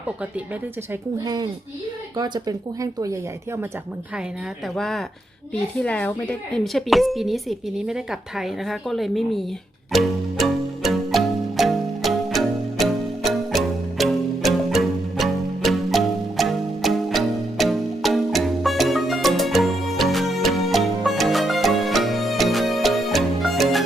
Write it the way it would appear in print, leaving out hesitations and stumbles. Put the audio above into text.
ปกติแม่ดื้อจะใช้กุ้งแห้ง ก็จะเป็นกุ้งแห้งตัวใหญ่ ๆ ที่เอามาจากเมืองไทยนะคะ แต่ว่าปีที่แล้วไม่ได้เอ้ยไม่ใช่ปีปีนี้สิ ปีนี้ไม่ได้กลับไทยนะคะ ก็เลยไม่มี